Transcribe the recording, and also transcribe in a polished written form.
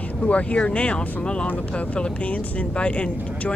Who are here now from Olongapo, Philippines, and join.